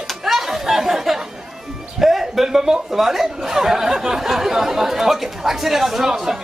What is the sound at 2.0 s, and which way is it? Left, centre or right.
A man's voice, centre.